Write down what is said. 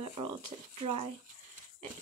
Relative dry.